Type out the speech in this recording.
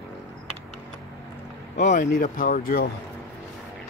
Oh, I need a power drill.